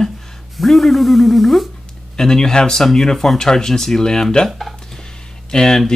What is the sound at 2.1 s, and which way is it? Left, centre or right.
Speech, centre.